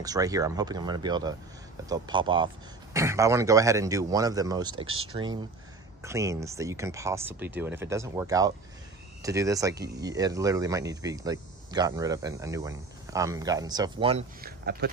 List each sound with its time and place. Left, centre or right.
0.0 s speech: centre
4.8 s speech: right
5.1 s speech: centre
14.6 s speech: right